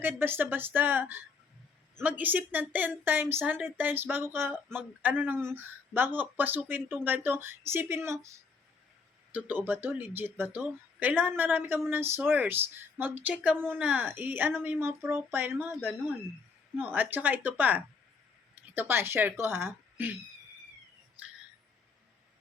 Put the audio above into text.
Agad basta-basta. Mag-isip ng 10 times, 100 times bago ka mag-ano ng bago ka pasukin 'tong ganito. Isipin mo, totoo ba 'to? Legit ba 'to? Kailangan marami ka munang source. Mag-check ka muna, i-ano mo yung mga profile, mga gano'n. No, at saka ito pa, share ko ha.